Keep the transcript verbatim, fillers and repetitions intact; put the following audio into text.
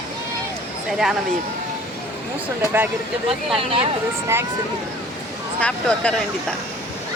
சரியான வெயில். மூசுண்ட பேக் இருக்குது, தண்ணி இருக்குது, ஸ்நாக்ஸ் இருக்குது. சாப்பிட்டு உட்கார வேண்டியதான்.